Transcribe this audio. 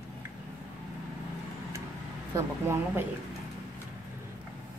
เพิ่มบักม่วงลงไปอีก